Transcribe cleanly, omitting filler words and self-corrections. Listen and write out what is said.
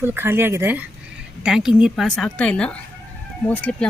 Full ಖಾಲಿಯಾಗಿದೆ. ಟ್ಯಾಂಕಿಗೆ ನೀರು pass ಆಗ್ತಾ ಇಲ್ಲ ಮೋಸ್ಟ್ಲಿ.